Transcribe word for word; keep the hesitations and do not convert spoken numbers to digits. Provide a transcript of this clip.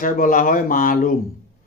বলা হয় মালুম।